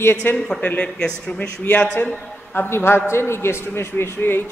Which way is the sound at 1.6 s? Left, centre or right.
Left.